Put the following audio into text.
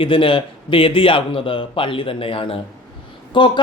ഇതിന് വേദിയാകുന്നത് പള്ളി തന്നെയാണ്.